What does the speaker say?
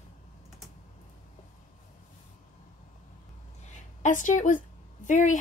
Esther was very